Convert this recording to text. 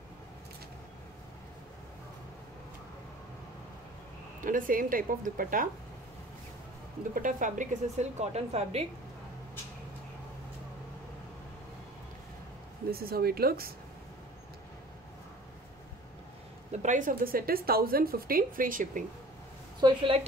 And the same type of dupatta. Dupatta fabric is a silk cotton fabric. This is how it looks. The price of the set is 1015, free shipping. So if you like